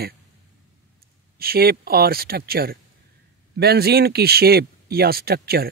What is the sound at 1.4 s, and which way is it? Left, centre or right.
Speech, right.